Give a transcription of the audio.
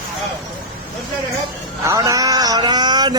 เอานะเอานะ